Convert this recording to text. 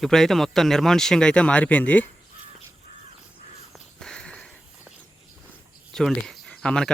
ఇప్పుడైతే మొత్తం నిర్మానుష్యంగా అయితే మారిపోయింది. చూడండి, మనకి.